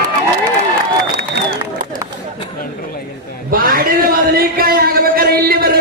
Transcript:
ಬಾಡಿದ ಬದನೆಕಾಯಿ ಆಗಬೇಕಾದ್ರೆ ಇಲ್ಲಿ.